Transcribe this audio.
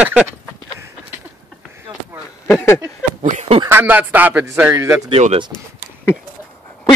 Go for it. I'm not stopping, sir. You just have to deal with this.